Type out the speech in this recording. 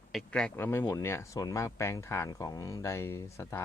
ไอ้แกรกแล้วไม่หมุนเนี่ยส่วนมากแปรงถ่านของไดสตา